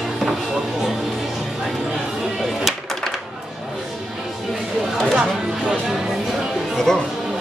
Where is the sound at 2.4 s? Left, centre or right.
Centre.